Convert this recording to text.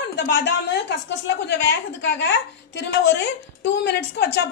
இந்த பாதாம் கஸ்கஸ்லாம் கொஞ்சம் வேகிறதுக்காக திரும்ப ஒரு 2 மினிட்ஸ்க்கு வச்சா.